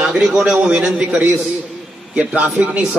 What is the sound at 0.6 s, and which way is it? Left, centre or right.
Speech, right.